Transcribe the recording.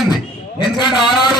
ఎందుకంటే ఆనాడు.